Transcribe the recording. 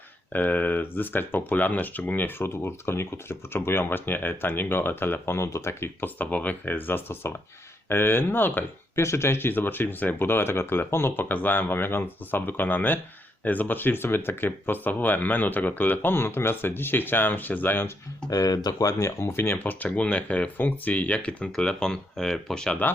zyskać popularność, szczególnie wśród użytkowników, którzy potrzebują właśnie taniego telefonu do takich podstawowych zastosowań. No okej, w pierwszej części zobaczyliśmy sobie budowę tego telefonu, pokazałem Wam, jak on został wykonany. Zobaczyliśmy sobie takie podstawowe menu tego telefonu, natomiast dzisiaj chciałem się zająć dokładnie omówieniem poszczególnych funkcji, jakie ten telefon posiada.